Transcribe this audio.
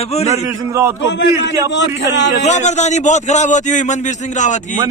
मनवीर सिंह रावत को बीट किया पूरी तरीके से। गोबरदानी बहुत खराब होती हुई मनवीर सिंह रावत की।